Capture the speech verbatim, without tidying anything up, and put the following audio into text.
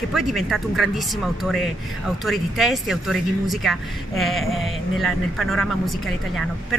Che poi è diventato un grandissimo autore, autore di testi, autore di musica eh, nella, nel panorama musicale italiano. Per